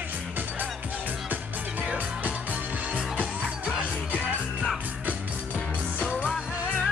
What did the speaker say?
I couldn't get enough, so I had.